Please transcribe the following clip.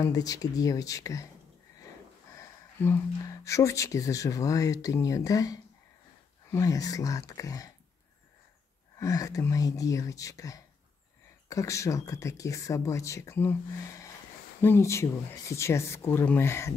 Андочка, девочка. Ну, шовчики заживают у нее, да? Моя сладкая. Ах ты моя девочка. Как жалко таких собачек. Ну ничего, сейчас скоро мы